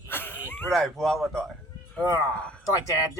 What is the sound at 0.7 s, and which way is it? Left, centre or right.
Speech, centre.